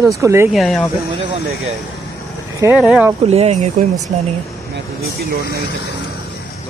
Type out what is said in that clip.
तो उसको लेके आए यहाँ पे। मुझे कौन लेके आएगा? खैर है, आपको ले आएंगे, कोई मसला नहीं है। मैं सुजुकी लौटने के चक्कर में।